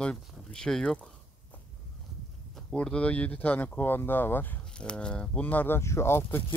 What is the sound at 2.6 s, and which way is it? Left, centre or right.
Speech, centre.